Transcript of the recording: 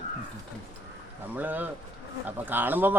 നമ്മൾ അപ്പോൾ കാണുമ്പോൾ.